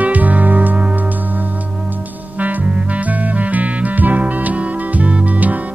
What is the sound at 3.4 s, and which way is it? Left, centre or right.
Music, right.